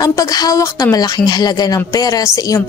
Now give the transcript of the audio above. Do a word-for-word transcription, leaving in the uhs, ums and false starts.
Ang paghawak ng malaking halaga ng pera sa iyong